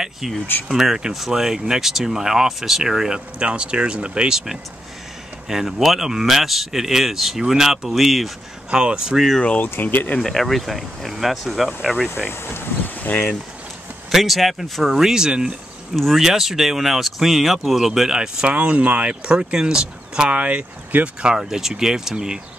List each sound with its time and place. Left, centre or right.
0.7 s speech: centre
8.6 s speech: centre
9.6 s speech: left
10.2 s speech: centre
12.5 s a sound: left
14.1 s speech: centre
16.0 s speech: centre; by 21.3 s right
21.3 s speech: centre